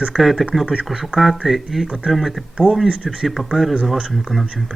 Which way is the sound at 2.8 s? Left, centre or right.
Right.